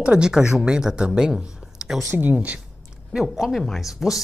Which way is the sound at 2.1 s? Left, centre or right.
Right.